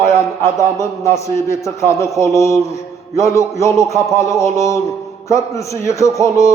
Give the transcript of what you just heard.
Adamın nasibi tıkanık olur, yolu kapalı olur, köprüsü yıkık olur.